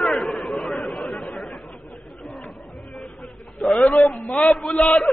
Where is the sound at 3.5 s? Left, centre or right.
Centre.